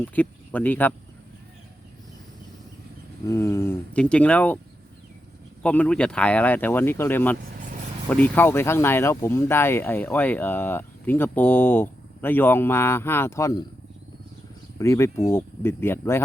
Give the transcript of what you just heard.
คลิปวันนี้ครับ จริง ๆแล้ว ก็ไม่รู้จะถ่ายอะไร แต่วันนี้ก็เลยมา พอดีเข้าไปข้างในแล้วผมได้ไอ้อ้อย สิงคโปร์ระยองมา5ท่อน พอดีไปปลูกเบียดเบียดไว้ครับ